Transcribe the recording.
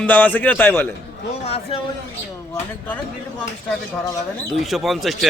দাম আছে কিনা তাই বলেন। কম আছে, ওই অনেক অনেক নিলে 50 টাকা ধরা যাবে না। 250 টাকা।